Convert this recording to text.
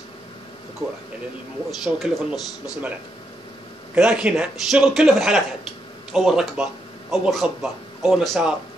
في الكورة، يعني الشغل كله في النص، نص الملعب. كذلك هنا الشغل كله في الحالات هذه، أول ركبه، أول خبه، أول مسار.